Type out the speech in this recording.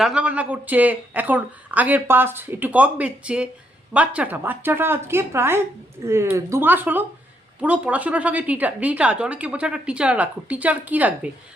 রান্নাবান্না করছে, এখন আগের পাস্ট একটু কম বেচছে। বাচ্চাটা আজকে প্রায় 2 মাস হলো পুরো পড়াশোনার সঙ্গে ডিটাচ। অনেকে বলছে একটা টিচার রাখো, টিচার কী রাখবে?